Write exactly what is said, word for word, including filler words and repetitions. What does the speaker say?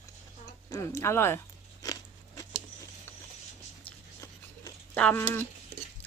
อืม อร่อย ตำ